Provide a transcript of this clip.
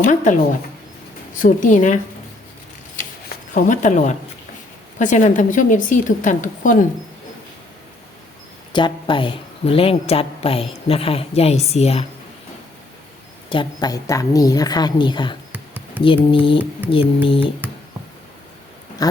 มาตลอด สูตรนี้นะ เขามาตลอด เพราะฉะนั้นท่านผู้ชม FC ทุกท่านทุกคน จัดไปมือแรงจัดไปนะคะอย่าให้เสีย จัดไปตามนี้นะคะ นี่ค่ะ เย็นนี้ เย็นนี้